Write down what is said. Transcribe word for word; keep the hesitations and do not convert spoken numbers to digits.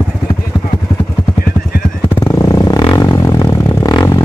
ছেড়ে দে, ছেড়ে দে।